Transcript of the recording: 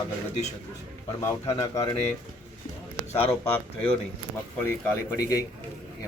આગળ વધી શકે છે. પણ માવઠાના કારણે સારો પાક થયો નહીં, મગફળી કાળી પડી ગઈ.